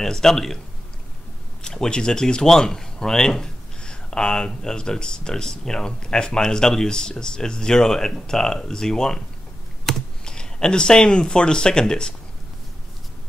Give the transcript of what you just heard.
W, which is at least 1, right? There's you know, f minus w is 0 at z1. And the same for the second disk.